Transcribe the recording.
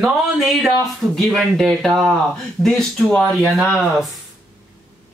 No need of given data. These two are enough.